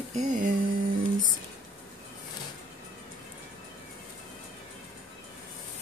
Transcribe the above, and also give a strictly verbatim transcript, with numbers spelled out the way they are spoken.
Is.